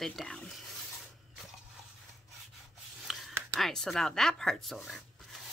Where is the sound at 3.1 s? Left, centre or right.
Centre.